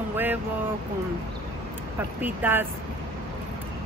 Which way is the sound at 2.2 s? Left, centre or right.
Centre.